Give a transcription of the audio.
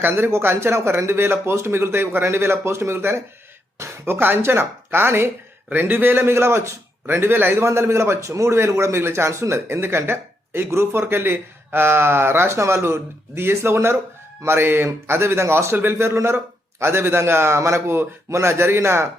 అందరికీ ఒక అంచనా, ఒక 2000 పోస్టు మిగులుతాయి, ఒక 2000 పోస్టు మిగులుతాయని ఒక అంచనా. కానీ 2000 మిగలవచ్చు, 2500 మిగలవచ్చు, 3000 కూడా మిగిలే ఛాన్స్ ఉన్నది. ఎందుకంటే ఈ గ్రూప్ 4కి వెళ్ళి రాసిన వాళ్ళు డిఎస్లో ఉన్నారు, మరి అదేవిధంగా హాస్టల్ వెల్ఫేర్లు ఉన్నారు, అదేవిధంగా మనకు మొన్న జరిగిన